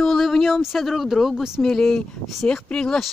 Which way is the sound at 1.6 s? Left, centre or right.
Centre.